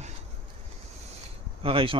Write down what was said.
Pareil,